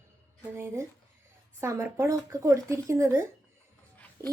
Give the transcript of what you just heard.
അതായത് സമർപ്പണമൊക്കെ കൊടുത്തിരിക്കുന്നത്.